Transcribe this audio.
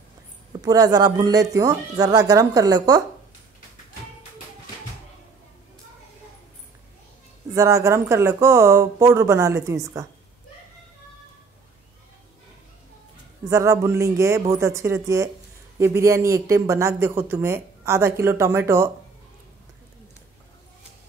पूरा ज़रा भून लेती हूँ, ज़रा गरम कर ले को, ज़रा गरम कर ले को पाउडर बना लेती हूँ इसका। ज़रा भून लेंगे, बहुत अच्छी रहती है ये बिरयानी। एक टाइम बना के देखो तुम्हें। आधा किलो टमाटो।